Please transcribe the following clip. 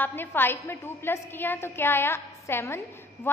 आपने 5 में 2 प्लस किया तो क्या आया 7।